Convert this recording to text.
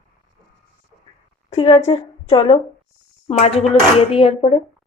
ঠিক আছে, চলো মাছগুলো দিয়ে দিই এরপরে।